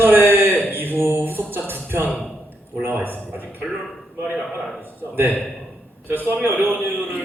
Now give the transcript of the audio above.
채널에 이후 후속작 2편 올라와 있습니다. 아직 결말이 난 건 아니시죠? 네. 제가 썸이 어려운 이유를.